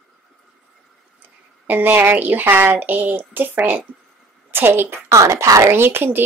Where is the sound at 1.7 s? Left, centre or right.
Right.